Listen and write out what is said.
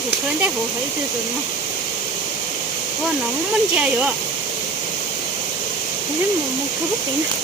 Kuv khawb ntej huv ib tug tus no. Ua no muaj ntsia yuav. Mus khawb pub pem no.